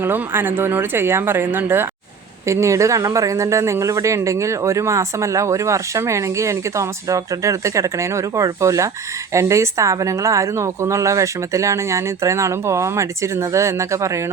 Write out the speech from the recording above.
അനന്തുവിനോട് ചെയ്യാൻ പറയുന്നുണ്ട്. പിന്നീട് കണ്ണൻ പറയുന്നുണ്ട്, നിങ്ങളിവിടെ ഉണ്ടെങ്കിൽ ഒരു മാസമല്ല ഒരു വർഷം വേണമെങ്കിൽ എനിക്ക് തോമസ് ഡോക്ടറുടെ അടുത്ത് കിടക്കണേന് ഒരു കുഴപ്പമില്ല. എന്റെ ഈ സ്ഥാപനങ്ങൾ ആര് നോക്കുമെന്നുള്ള വിഷമത്തിലാണ് ഞാൻ ഇത്രയും നാളും പോകാൻ മടിച്ചിരുന്നത് എന്നൊക്കെ പറയണു.